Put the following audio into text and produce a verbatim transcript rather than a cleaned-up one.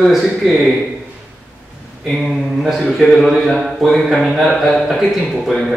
Decir que en una cirugía de rodilla pueden caminar, ¿a, a qué tiempo pueden caminar?